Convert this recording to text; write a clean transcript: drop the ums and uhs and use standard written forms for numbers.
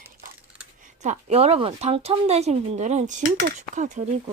자, 여러분, 당첨되신 분들은 진짜 축하드리고.